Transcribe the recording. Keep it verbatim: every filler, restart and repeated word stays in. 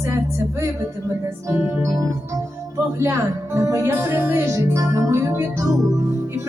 Серце, виведи мене з моїх бід. Поглянь на моє приниження, на мою біду і.